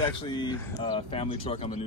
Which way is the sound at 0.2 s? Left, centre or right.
Centre.